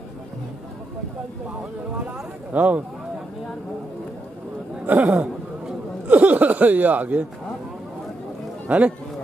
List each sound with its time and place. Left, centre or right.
2.5 s speech: right
4.8 s speech: right
8.6 s speech: right